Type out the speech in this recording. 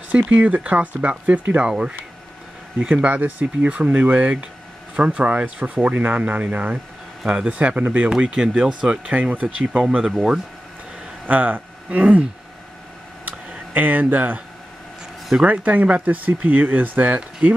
CPU that costs about $50. You can buy this CPU from Newegg, from Fry's for $49.99. This happened to be a weekend deal, so it came with a cheap old motherboard. The great thing about this CPU is that even